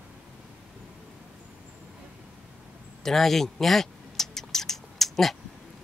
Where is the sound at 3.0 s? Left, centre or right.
Centre.